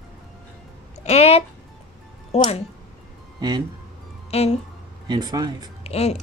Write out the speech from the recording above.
Add 1. And? And 5. And.